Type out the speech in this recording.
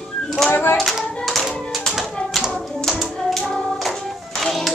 Forward.